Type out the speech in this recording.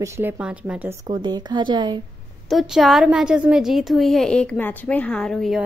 पिछले 5 मैचेस को देखा जाए तो 4 मैचेस में जीत हुई है, एक मैच में हार हुई है।